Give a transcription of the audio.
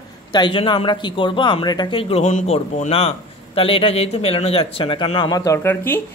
তাই জন্য আমরা কি করব? আমরা এটাকে গ্রহণ করব না। তাহলে এটা যেহেতু মেলানো যাচ্ছে না, কারণ আমার দরকার কি?